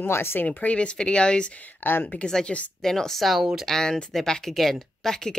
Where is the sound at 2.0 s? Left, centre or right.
Centre.